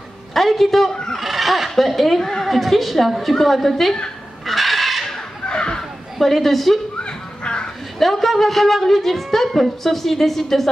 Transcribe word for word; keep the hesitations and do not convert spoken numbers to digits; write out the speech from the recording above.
Allez Kito. Ah, bah, et tu triches là, tu cours à côté. Faut aller dessus. Là encore, va falloir lui dire stop, sauf s'il décide de